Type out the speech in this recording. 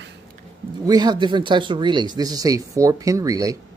We have different types of relays. This is a 4-pin relay.